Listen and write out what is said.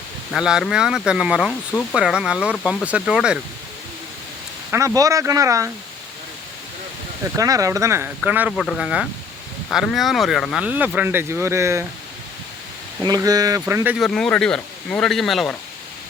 நல்ல அருமையான தென்னை மரம், சூப்பர் இடம், நல்ல ஒரு பம்பு செட்டோடு இருக்குது. ஆனால் போரா கிணறா? கிணறு அப்படி தானே, கிணறு போட்டிருக்காங்க. அருமையான ஒரு இடம், நல்ல ஃப்ரண்டேஜ். ஒரு உங்களுக்கு ஃப்ரண்டேஜ் ஒரு 100 அடி வரும், 100 அடிக்கு மேலே வரும்.